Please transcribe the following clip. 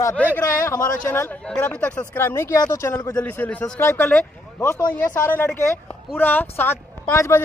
आप देख रहे हैं हमारा चैनल, अगर अभी तक सब्सक्राइब नहीं किया है तो चैनल को जल्दी से जल्दी सब्सक्राइब कर ले। दोस्तों ये सारे लड़के पूरा 7-5 बजे।